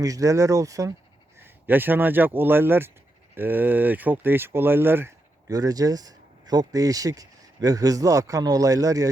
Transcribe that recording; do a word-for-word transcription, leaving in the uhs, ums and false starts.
Müjdeler olsun. Yaşanacak olaylar, e, çok değişik olaylar göreceğiz. Çok değişik ve hızlı akan olaylar.